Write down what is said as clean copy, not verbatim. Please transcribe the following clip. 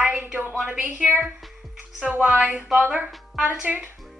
I don't want to be here, so why bother attitude.